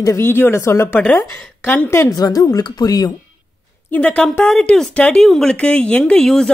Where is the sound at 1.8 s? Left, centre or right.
Left.